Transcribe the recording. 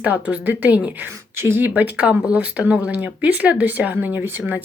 Статус дитині, чиї батькам було встановлення після досягнення 18.